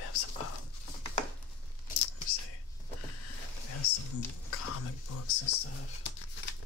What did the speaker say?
We have some, let me see. We have some comic books and stuff.